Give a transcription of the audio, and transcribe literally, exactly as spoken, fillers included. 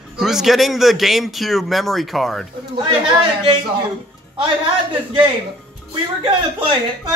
Who's getting the GameCube memory card? I had a GameCube. I had this game. We were gonna play it, but.